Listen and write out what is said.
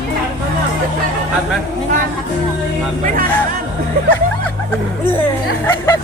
ทันไหม ไม่ทัน ทันไหม ไม่ทัน.